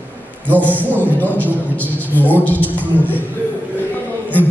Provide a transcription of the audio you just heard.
Your phone, you don't joke with it, you hold it close. You